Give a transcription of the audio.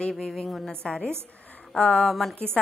Weaving ఉన్న శారీస్ మనకి.